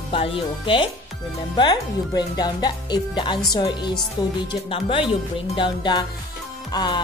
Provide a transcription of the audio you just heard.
value, okay? Remember, you bring down the, if the answer is two-digit number, you bring down the